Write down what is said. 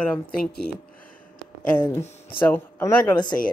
I'm thinking. And so I'm not going to say it.